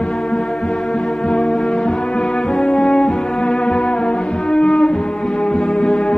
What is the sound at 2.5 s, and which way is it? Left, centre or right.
French horn, left.